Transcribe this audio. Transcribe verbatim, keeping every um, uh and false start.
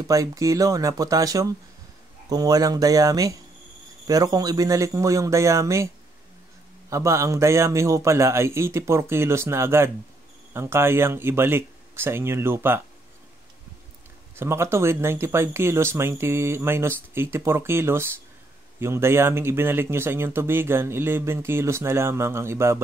Five kilo na potassium kung walang dayami. Pero kung ibinalik mo yung dayami, aba, ang dayami ho pala ay eighty-four kilos na agad ang kayang ibalik sa inyong lupa. Sa makatuwid, ninety-five kilos minus eighty-four kilos, yung dayaming ibinalik nyo sa inyong tubigan, eleven kilos na lamang ang ibabalik.